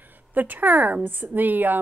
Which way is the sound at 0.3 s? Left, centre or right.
Right.